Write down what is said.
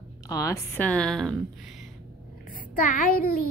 Awesome. Styly.